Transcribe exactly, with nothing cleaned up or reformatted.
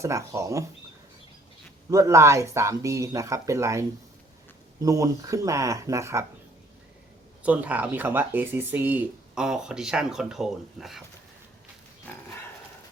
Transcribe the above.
ษณะของ ลวดลาย สาม ดี นะครับ เป็นลาย นูนขึ้นมานะครับ ส้นเท้ามีคำว่า A C C All Condition Control นะครับ อ่า